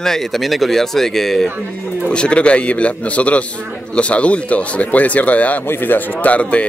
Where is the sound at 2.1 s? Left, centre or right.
Left.